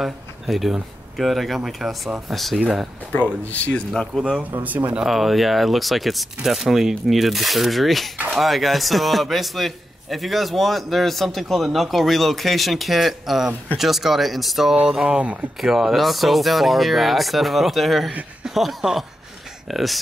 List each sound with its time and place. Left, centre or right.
0.0 s a man's voice: centre
3.6 s speech: centre
4.4 s speech: right
5.0 s a man's voice: centre